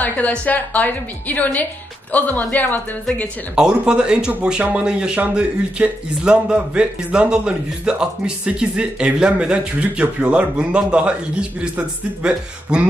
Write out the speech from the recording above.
Arkadaşlar ayrı bir ironi. O zaman diğer maddemize geçelim. Avrupa'da en çok boşanmanın yaşandığı ülke İzlanda ve İzlandalıların %68'i evlenmeden çocuk yapıyorlar. Bundan daha ilginç bir istatistik ve bundan